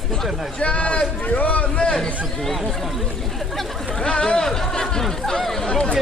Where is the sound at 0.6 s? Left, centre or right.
Left.